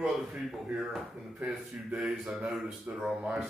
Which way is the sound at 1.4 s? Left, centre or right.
Right.